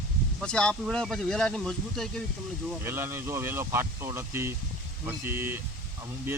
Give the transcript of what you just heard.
પછી આ પીવડાવ્યા પછી વેલાની મજબૂતાઈ કેવી તમને જોવા મળે? વેલાની જો વેલો ફાટતો નથી. પછી હું બે.